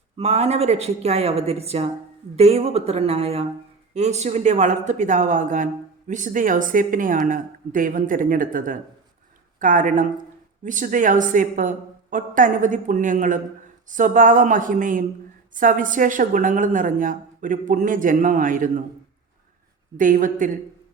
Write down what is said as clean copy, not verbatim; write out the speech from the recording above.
മാനവരക്ഷയ്ക്കായി അവതരിച്ച ദൈവപുത്രനായ യേശുവിന്റെ വളർത്തുപിതാവാകാൻ വിശുദ്ധ യൗസേപ്പിനെയാണ് ദൈവം തിരഞ്ഞെടുത്തത്. കാരണം വിശുദ്ധ യൗസേപ്പ് ഒട്ടനവധി പുണ്യങ്ങളും സ്വഭാവമഹിമയും സവിശേഷ ഗുണങ്ങളും നിറഞ്ഞ ഒരു പുണ്യജന്മമായിരുന്നു. ദൈവത്തിൽ